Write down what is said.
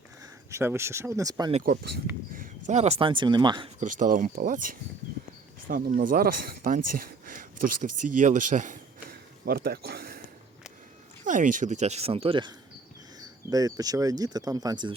Ще вище ще один спальний корпус. Зараз танців нема в Кришталевому палаці. Станом на зараз танці в Трускавці є лише в Артеку. А й в інших дитячих санаторіях, де відпочивають діти, там танці,